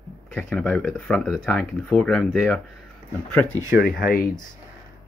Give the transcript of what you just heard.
kicking about at the front of the tank in the foreground there. I'm pretty sure he hides.